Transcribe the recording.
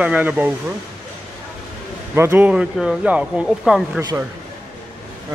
Bij mij naar boven. Waardoor ik ja, gewoon opkankeren zeg.